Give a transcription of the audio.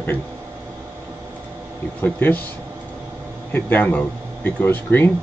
You click this, hit download. It goes green.